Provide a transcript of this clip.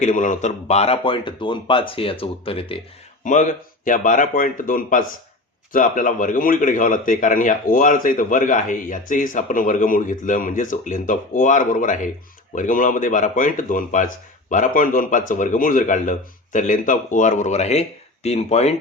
केले मुलांनो तर 12.25 हे याचं उत्तर येते. मग या 12.25चं आपल्याला वर्गमूळ इकडे घ्यावं लागते, कारण ह्या ORचा इथं वर्ग आहे, याचंही आपण वर्गमूळ घेतलं, म्हणजेच length of OR बरोबर आहे वर्गमुळामध्ये 12.25. 12.25चं वर्गमूळ जर काढलं तर length of OR बरोबर आहे 3.